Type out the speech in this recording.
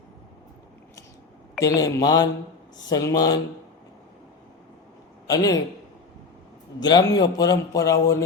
તેને માન સન્માન અને ગ્રામ્ય પરંપરાઓને.